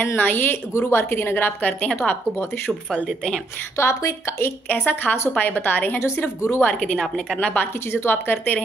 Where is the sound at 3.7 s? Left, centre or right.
Left.